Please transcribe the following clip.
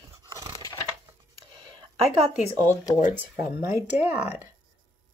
I got these old boards from my dad.